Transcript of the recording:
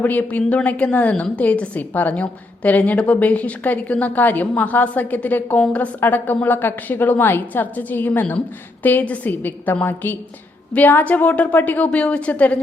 നടപടിയെ പിന്തുണയ്ക്കുന്നതെന്നും തേജസ്വി പറഞ്ഞു. തെരഞ്ഞെടുപ്പ് ബഹിഷ്കരിക്കുന്ന കാര്യം മഹാസഖ്യത്തിലെ കോൺഗ്രസ് അടക്കമുള്ള കക്ഷികളുമായി ചർച്ച ചെയ്യുമെന്നും തേജസ്വി വ്യക്തമാക്കി. വ്യാജ വോട്ടർ പട്ടിക ഉപയോഗിച്ച്.